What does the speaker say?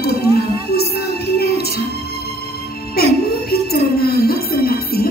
กฏนามผู้สร้างที่แน่ชัด แต่เมื่อพิจารณาลักษณะศิล